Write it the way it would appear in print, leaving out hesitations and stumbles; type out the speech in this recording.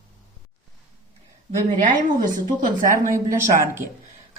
Виміряємо висоту консервної бляшанки.